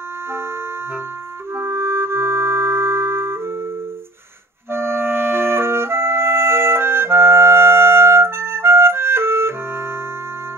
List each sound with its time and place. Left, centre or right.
1.5 s music: right
4.6 s clarinet: right